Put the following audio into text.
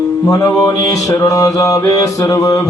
म्हणवोनी शरण जावे सर्व.